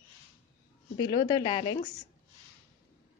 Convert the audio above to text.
Below the larynx.